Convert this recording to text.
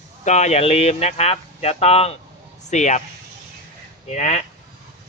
ก็อย่าลืมนะครับ จะต้องเสียบ นี่นะ